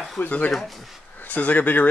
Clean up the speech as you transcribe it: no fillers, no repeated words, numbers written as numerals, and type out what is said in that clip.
Sounds like a bigger.